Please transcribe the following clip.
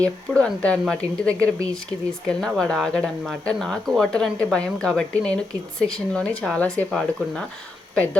ఎప్పుడు అంతే అనమాట. ఇంటి దగ్గర బీచ్కి తీసుకెళ్ళినా వాడు ఆగడనమాట. నాకు వాటర్ అంటే భయం కాబట్టి నేను కిడ్స్ సెక్షన్లోనే చాలాసేపు ఆడుకున్నా. పెద్ద.